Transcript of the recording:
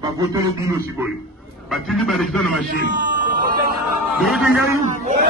Bavotele bino sikoyo, batindi ba résultat na machine. Boyoki ngai?